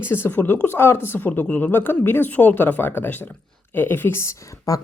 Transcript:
Eksi 0,9 artı 0,9 olur. Bakın 1'in sol tarafı arkadaşlarım. Fx bak.